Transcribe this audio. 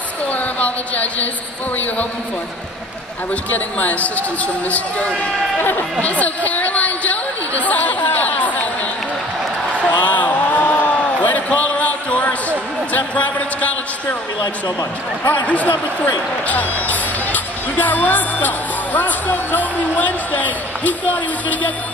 Score of all the judges. What were you hoping for? I was getting my assistance from Miss Doty. Also, Caroline Doty decided he got a 7. Wow. Way to call her out, Doris. It's that Providence College spirit we like so much. All right, who's number 3? We got Roscoe. Roscoe told me Wednesday he thought he was going to get